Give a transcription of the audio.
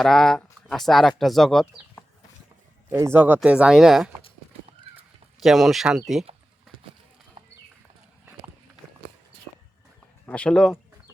তারা আছে আর একটা জগৎ। এই জগতে জানি না কেমন শান্তি। আসলে।